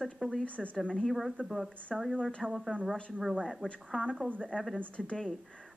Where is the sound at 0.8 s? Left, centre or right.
Left.